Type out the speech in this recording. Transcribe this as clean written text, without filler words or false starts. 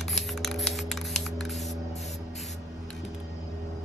(no speech)